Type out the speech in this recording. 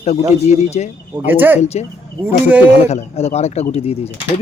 একটা গুটি দিয়ে দিয়েছে, ও গেছে? খেলছে। গুরুদেব। সত্যি ভালো খেলা। এই দেখো আরেকটা গুটি দিয়ে দিয়েছে।